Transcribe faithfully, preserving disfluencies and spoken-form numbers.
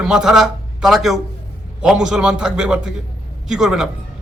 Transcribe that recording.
মাথারা তারা কেউ অমুসলমান থাকবে এবার থেকে? কি করবেন আপনি?